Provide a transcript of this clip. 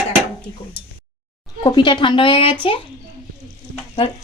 দেখাবো কী করব। কপিটা ঠান্ডা হয়ে গেছে। এবার।